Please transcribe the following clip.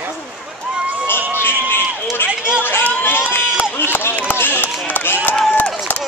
Punt to the 44 and will be 1st and 10.